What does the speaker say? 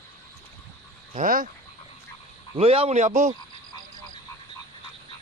হ্যাঁ, লই আমুনি আব্বু।